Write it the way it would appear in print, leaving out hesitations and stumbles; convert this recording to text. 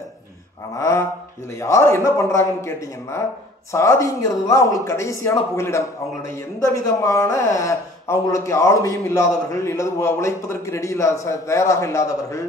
ஆனால் இதில் யார் என்ன பண்ணுறாங்கன்னு கேட்டிங்கன்னா, சாதிங்கிறது தான் அவங்களுக்கு கடைசியான புகலிடம். அவங்களுடைய எந்த விதமான அவங்களுக்கு ஆளுமையும் இல்லாதவர்கள், இல்லது உழைப்பதற்கு ரெடி இல்லாத தயாராக இல்லாதவர்கள்.